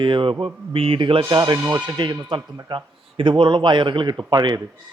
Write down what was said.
വീടുകളൊക്കെ റിനോവേഷൻ ചെയ്യുന്ന സ്ഥലത്തു നിന്നൊക്കെ ഇതുപോലുള്ള വയറുകൾ കിട്ടും പഴയത്.